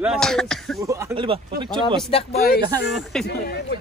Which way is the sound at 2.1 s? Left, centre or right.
Left.